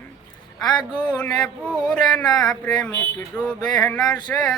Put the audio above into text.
আগুনে পুরে না প্রেমিক, ডুবে না সে।